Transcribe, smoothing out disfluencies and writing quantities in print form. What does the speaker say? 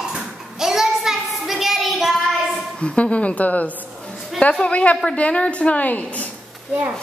It looks like spaghetti, guys. It does. That's what we have for dinner tonight. Yeah.